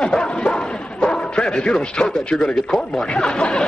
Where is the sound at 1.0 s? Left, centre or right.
Left.